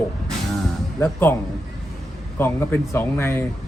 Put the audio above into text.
แล้วกล่องก็เป็นสองใน